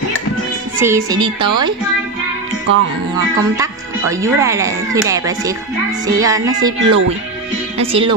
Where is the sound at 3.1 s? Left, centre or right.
Centre.